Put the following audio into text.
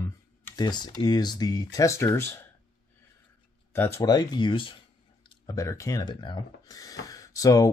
This is the Testors. That's what I've used. A better can of it now. So